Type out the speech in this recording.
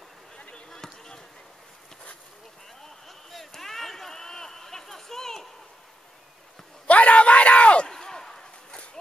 Weiter, weiter!